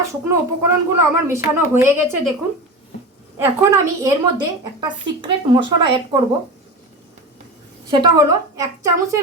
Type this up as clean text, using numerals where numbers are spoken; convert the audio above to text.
শুকনো উপকরণগুলো আমার মেশানো হয়ে গেছে দেখুন। এখন আমি এর মধ্যে একটা সিক্রেট মশলা অ্যাড করব, সেটা হলো 1 চামচের।